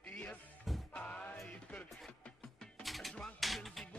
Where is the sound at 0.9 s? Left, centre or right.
Left.